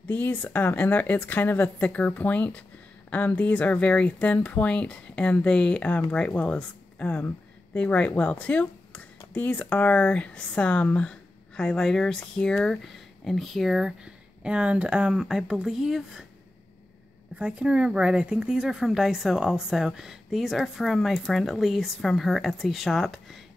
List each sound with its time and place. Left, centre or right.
0.1 s speech: left; by 16.3 s centre
17.4 s speech: centre